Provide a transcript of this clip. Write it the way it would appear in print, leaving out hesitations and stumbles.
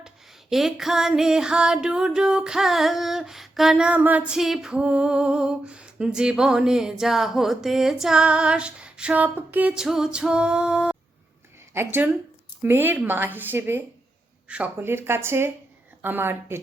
এখানে হাডুডু খেল, কানামাছি ফো, জীবনে যা হতে চাস সব কিছু ছো। একজন মেয়ের মা হিসেবে সকলের কাছে আমার।